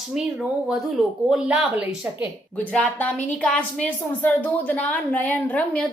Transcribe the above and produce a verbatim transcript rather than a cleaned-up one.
કાશ્મીરનો વધુ લોકો લાભ લઈ શકે. ગુજરાતના મિની કાશ્મીર સુરસર ધોધના નયન રમ્ય.